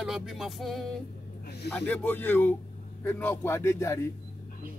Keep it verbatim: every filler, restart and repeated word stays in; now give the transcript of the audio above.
Lọ bímọ fún Adébóyè o, Enoch Adéjàre.